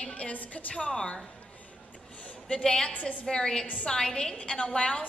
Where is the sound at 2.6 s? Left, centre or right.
Left.